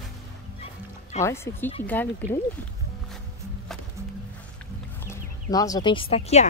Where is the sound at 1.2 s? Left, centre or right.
Centre.